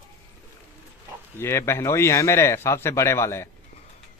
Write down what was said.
ये बहनोई हैं मेरे सबसे बड़े वाले।